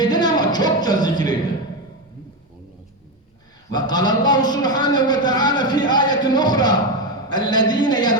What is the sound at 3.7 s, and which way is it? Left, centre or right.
A man's voice, centre.